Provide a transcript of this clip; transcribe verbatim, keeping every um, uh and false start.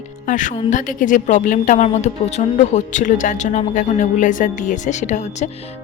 আর সন্ধ্যা থেকে যে প্রবলেমটা আমার মধ্যে প্রচণ্ড হচ্ছিলো, যার জন্য আমাকে এখন নেবুলাইজার দিয়েছে, সেটা হচ্ছে।